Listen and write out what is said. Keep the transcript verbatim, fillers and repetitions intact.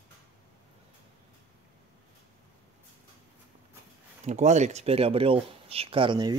Квадрик теперь обрел шикарный вид.